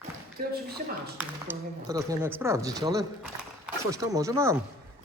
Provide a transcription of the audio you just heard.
Ty oczywiście masz, no to wiadomo. Teraz nie wiem, jak sprawdzić, ale coś tam może mam.